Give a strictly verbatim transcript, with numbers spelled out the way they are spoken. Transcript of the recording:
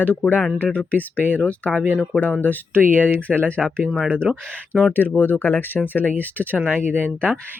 ಅದು ಕೂಡ hundred rupees ಪೇರು. ಕಾವ್ಯನೂ ಕೂಡ ಒಂದಷ್ಟು ಇಯರಿಂಗ್ಸ್ ಎಲ್ಲ ಶಾಪಿಂಗ್ ಮಾಡಿದ್ರು. ನೋಡ್ತಿರ್ಬೋದು ಕಲೆಕ್ಷನ್ಸ್ ಎಲ್ಲ ಎಷ್ಟು ಚೆನ್ನಾಗಿದೆ ಅಂತ.